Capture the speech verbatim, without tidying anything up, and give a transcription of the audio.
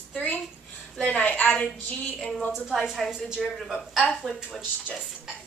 three. Then I added g and multiplied times the derivative of f, which was just x.